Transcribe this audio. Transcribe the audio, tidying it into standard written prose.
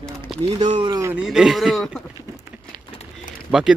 नी दो ब्रो, नी दो ब्रो। बाकी।